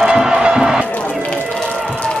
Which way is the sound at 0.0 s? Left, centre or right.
Centre.